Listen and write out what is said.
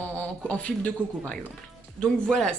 en fibre de coco par exemple. Donc voilà,